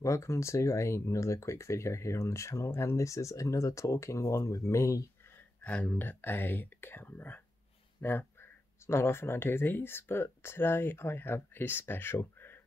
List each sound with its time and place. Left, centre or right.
0.0 s speech: left
5.2 s a sound: left
5.7 s speech: centre